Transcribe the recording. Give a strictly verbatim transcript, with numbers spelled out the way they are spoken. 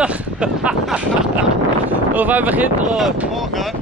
Of hij begint gewoon. Morgen.